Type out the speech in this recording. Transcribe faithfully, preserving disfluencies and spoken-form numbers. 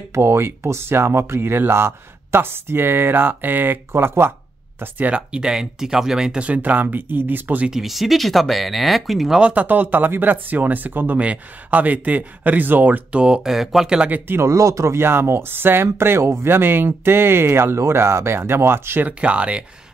Poi possiamo aprire la tastiera, eccola qua. Tastiera identica ovviamente su entrambi i dispositivi. Si digita bene, eh? Quindi una volta tolta la vibrazione, secondo me avete risolto. Eh, qualche laghettino lo troviamo sempre, ovviamente. Allora, beh, andiamo a cercare.